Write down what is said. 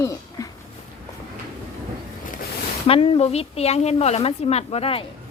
มันบ่วิดเตียงเห็นบ่แล้วมันสิมัดบ่ได้